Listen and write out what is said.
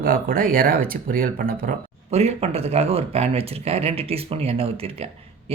கூட எறா வச்சு பொரியல் பண்ண போகிறோம். பொரியல் பண்ணுறதுக்காக ஒரு பேன் வச்சுருக்கேன். 2 டீஸ்பூன் எண்ணெய் ஊற்றிருக்கேன்.